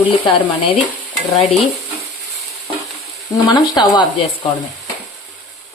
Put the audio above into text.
ఉల్లికారం అనేది రెడీ. ఇంక మనం స్టవ్ ఆఫ్ చేసుకోవడమే.